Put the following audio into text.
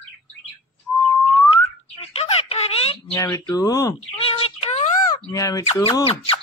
Miyan Bittu, Miyan Bittu.